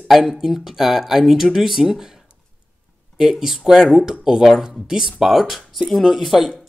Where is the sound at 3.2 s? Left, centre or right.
Centre.